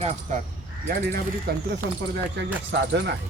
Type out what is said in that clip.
असतात. या लेण्यामध्ये तंत्रसंप्रदायाच्या ज्या साधना आहेत.